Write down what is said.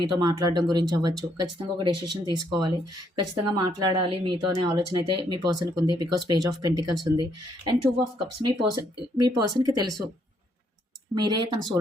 మీతో మాట్లాడడం గురించి అవ్వచ్చు. ఖచ్చితంగా ఒక డెసిషన్ తీసుకోవాలి. ఖచ్చితంగా మాట్లాడాలి మీతో అనే ఆలోచన అయితే మీ పర్సన్కి ఉంది. Because page of pentacles ఉంది. And two of cups, మీ పర్సన్కి తెలుసు మీరే తన సోల్.